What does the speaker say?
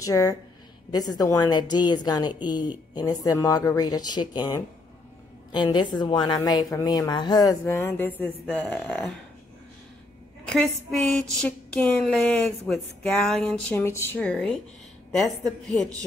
This is the one that Dee is gonna eat, and it's the margarita chicken. And this is one I made for me and my husband. This is the crispy chicken legs with scallion chimichurri. That's the picture.